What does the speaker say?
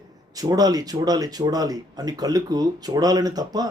చూడాలి చూడాలి చూడాలి అని కళ్ళుకు చూడాలని తప్ప.